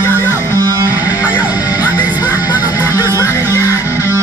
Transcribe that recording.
Yo, yo! Yo, are these black motherfuckers ready yet?